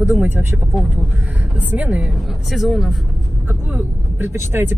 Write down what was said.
Вы думаете вообще по поводу смены сезонов? Какую предпочитаете?